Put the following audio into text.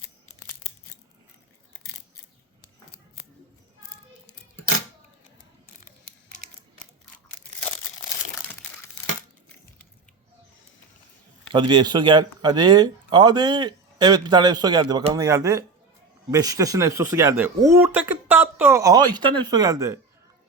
Hadi bir Efso gel. Hadi. Hadi. Evet, bir tane Efso geldi. Bakalım ne geldi. Beşiktaş'ın Efso'su geldi. Uğur Takıtato. Aa, iki tane Efso geldi.